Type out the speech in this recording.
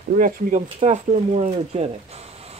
The reaction becomes faster and more energetic.